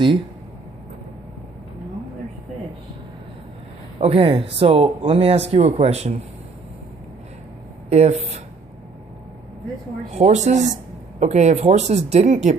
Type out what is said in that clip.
See? No, there's fish. Okay, so let me ask you a question. If This horse is horses, fat. Okay, if horses didn't get